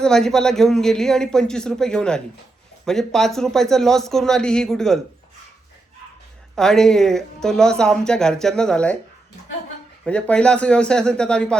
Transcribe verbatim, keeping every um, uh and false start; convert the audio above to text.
भाजीपाला घेऊन गेली आणि पंचवीस रुपये घेऊन आली, म्हणजे पाच रुपयाचा लॉस करून आली ही गुडगल. आणि तो लॉस आमच्या घरच्यांना झालाय. म्हणजे पहिला असं व्यवसाय असेल त्यात आम्ही पाच.